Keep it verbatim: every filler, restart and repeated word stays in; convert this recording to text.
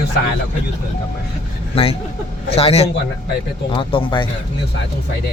ลี้ยวซ้ายแล้วก็ยูเทิร์นกลับมา ไหน ซ้ายเนี่ย ตรงก่อนนะไปไปตรง อ๋อ ตรงไป อ่าเลี้ยวซ้ายตรงไฟแดง.